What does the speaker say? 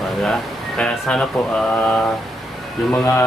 Kaya sana po yung mga